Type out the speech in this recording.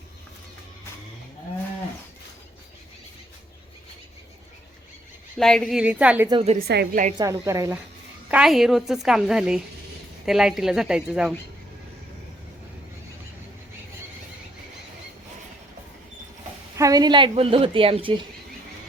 Light गेली, चालले चौधरी साहेब light चालू करायला. काय हे रोजच काम झाले, त्या लाईटीला झटायचं जाऊन. हवेनी लाईट बंद होती आमची.